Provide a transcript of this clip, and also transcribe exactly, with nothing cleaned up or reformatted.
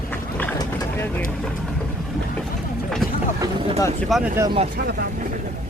여기. 차가 문제다. 집안에 저 막 차가 다 문제다.